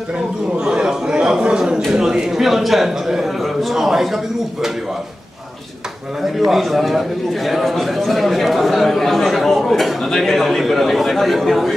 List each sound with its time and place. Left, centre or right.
0.6 s a sound: centre
1.9 s a man's voice: centre
6.2 s a man's voice: centre